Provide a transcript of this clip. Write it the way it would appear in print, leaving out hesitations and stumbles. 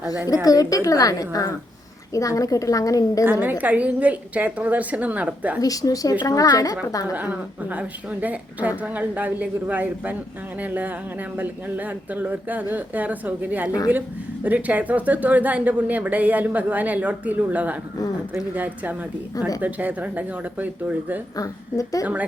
ഇത് കേട്ടിട്ടുള്ളതാണ്. ഇത് അങ്ങനെ കേട്ടിട്ടുള്ള, അങ്ങനെ ഉണ്ട്. അങ്ങനെ കഴിയുമെങ്കിൽ ക്ഷേത്ര ദർശനം നടത്തുക. വിഷ്ണു ക്ഷേത്രങ്ങളാണ് പ്രധാനം. മഹാവിഷ്ണുവിന്റെ ക്ഷേത്രങ്ങൾ ഉണ്ടാവില്ലേ, ഗുരുവായൂരപ്പൻ അങ്ങനെയുള്ള അങ്ങനെ അമ്പലങ്ങളിൽ അടുത്തുള്ളവർക്ക് അത് ഏറെ സൗകര്യം. അല്ലെങ്കിലും ഒരു ക്ഷേത്രത്തിൽ തൊഴുതാ അതിന്റെ പുണ്യം എവിടെയായാലും ഭഗവാൻ എല്ലായിടത്തിലും ഉള്ളതാണ്. അത്രയും വിചാരിച്ചാൽ മതി. അടുത്ത ക്ഷേത്രം ഉണ്ടെങ്കിൽ അവിടെ പോയി തൊഴുത് എന്നിട്ട് നമ്മളെ.